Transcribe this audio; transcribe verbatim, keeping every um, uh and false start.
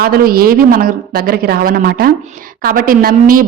బాధలు ఏవి మన దగ్గరికి రావన్నమాట. కాబట్టి నమ్మి.